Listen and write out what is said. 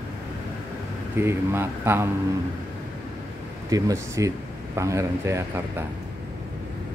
Di makam di Masjid Pangeran Jayakarta.